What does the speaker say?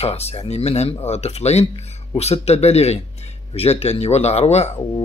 أشخاص، يعني منهم طفلين وستة بالغين. جات يعني ولا أروع.